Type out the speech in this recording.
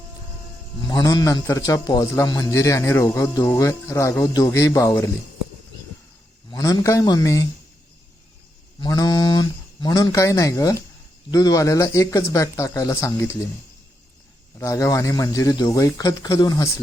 म्हणून नंतरच्या पॉजला मंजिरी आणि राघव दोघेही बावरले. म्हणून काय मम्मी? म्हणून म्हणून काही नाही ग. दूधवाल्याला एकच बॅग टाकायला सांगितली मी. राघव आणि मंजिरी दोघंही खदखदून हसले.